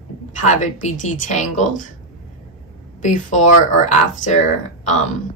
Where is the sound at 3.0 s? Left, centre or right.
Left.